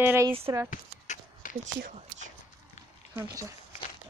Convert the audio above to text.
Rejestracji. Cicho, cicho. Kończę.